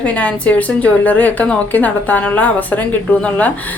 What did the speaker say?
ഫിനാൻസിയേഴ്സും ജ്വല്ലറിയൊക്കെ നോക്കി നടത്താനുള്ള അവസരം കിട്ടുമെന്നുള്ള.